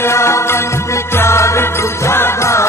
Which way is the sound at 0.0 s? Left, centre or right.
Left.